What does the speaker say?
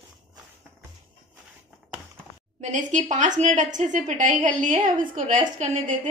मैंने इसकी 5 मिनट अच्छे से पिटाई कर ली है। अब इसको रेस्ट करने देते